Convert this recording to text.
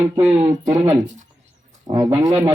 Tirumal, Ganga.